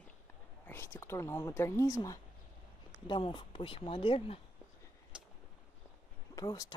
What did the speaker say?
архитектурного модернизма, домов эпохи модерна. Просто.